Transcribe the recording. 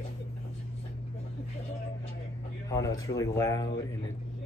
I don't know, it's really loud and it